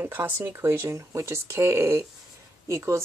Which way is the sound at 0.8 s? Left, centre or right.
Right.